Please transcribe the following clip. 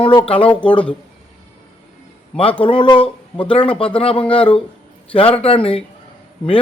కలవకూడదు. మా కులంలో ముద్రగడ పద్మనాభం గారు చేరటాన్ని మేము.